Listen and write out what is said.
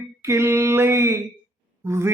கில்லை.